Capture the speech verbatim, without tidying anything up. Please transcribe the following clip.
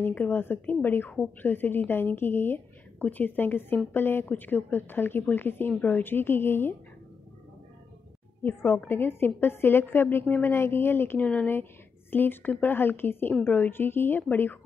करवा सकती हैं। बड़ी खूबसूरत सी डिज़ाइनिंग की गई है। कुछ इस तरह के सिंपल है, कुछ के ऊपर हल्की फुल्की सी एम्ब्रॉयडरी की गई है। ये फ्रॉक देखें, simple silk fabric में बनाई गई है, लेकिन उन्होंने स्लीव्स के ऊपर हल्की सी एम्ब्रॉयडरी की है। बड़ी।